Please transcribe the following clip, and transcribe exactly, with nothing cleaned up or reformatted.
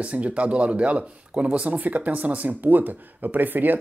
Assim, de estar do lado dela, quando você não fica pensando assim, puta, eu preferia.